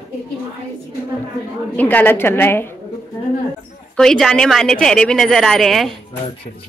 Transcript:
इनका अलग चल रहा है। कोई जाने माने चेहरे भी नजर आ रहे हैं।